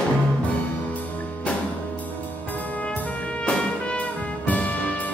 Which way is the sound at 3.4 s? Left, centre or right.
Left.